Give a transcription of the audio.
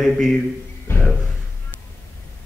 Maybe F.